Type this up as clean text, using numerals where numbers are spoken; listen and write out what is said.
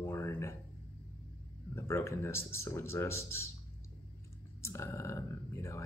Mourn the brokenness that still exists. You know,